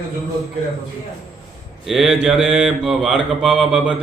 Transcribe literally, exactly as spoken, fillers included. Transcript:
ઝઘડો કર્યા પછી? એ જ્યારે વાળ કપાવવા બાબતે.